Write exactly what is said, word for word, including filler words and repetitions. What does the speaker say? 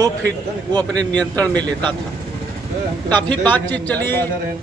Feet वो अपने नियंत्रण में लेता था। काफ़ी बातचीत चली।